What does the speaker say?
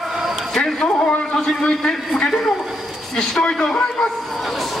戦争法案阻止に向けての意思統一を行います。